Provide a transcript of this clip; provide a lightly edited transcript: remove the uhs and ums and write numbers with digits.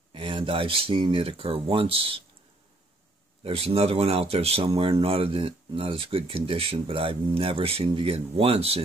And I've seen it occur once. There's another one out there somewhere, not as good condition, but I've never seen it again. Once.